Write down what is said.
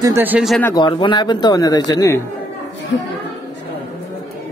त सानसानो घर बनाए पनि त हुने रहेछ नि।